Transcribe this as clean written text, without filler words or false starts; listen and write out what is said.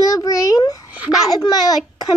Brain. That is my like kind.